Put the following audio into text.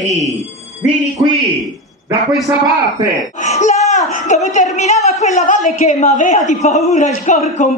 Vieni qui, da questa parte! Là dove terminava quella valle che m'avea di paura il cor con.